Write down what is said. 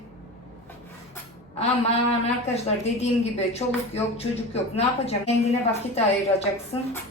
Aman arkadaşlar, dediğim gibi çoluk yok, çocuk yok. Ne yapacağım? Kendine vakit ayıracaksın.